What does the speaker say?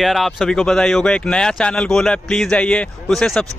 यार आप सभी को पता ही होगा, एक नया चैनल खोला है, प्लीज़ जाइए उसे सब्सक्राइब।